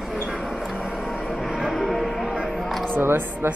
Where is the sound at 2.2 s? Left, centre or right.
Centre.